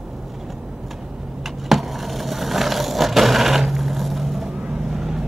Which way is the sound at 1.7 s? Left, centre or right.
Centre.